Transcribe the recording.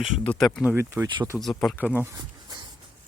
Більш дотепну відповідь, що тут за парканом.